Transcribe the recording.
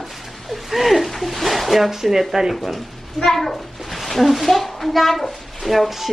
역시 내 딸이군. 나도. 네, 나도. 역시.